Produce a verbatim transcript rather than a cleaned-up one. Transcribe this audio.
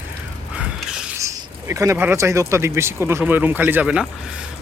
এখানে ভাড়ার চাহিদা অত্যাধিক বেশি, কোনো সময় রুম খালি যাবে না।